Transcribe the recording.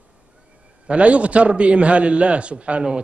فلا يغتر بإمهال الله سبحانه.